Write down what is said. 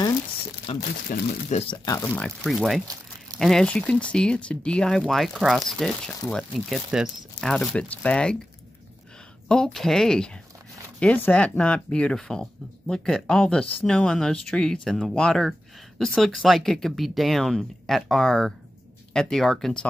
I'm just going to move this out of my freeway. And as you can see, it's a DIY cross stitch. Let me get this out of its bag. Okay, is that not beautiful? Look at all the snow on those trees and the water. This looks like it could be down at the Arkansas.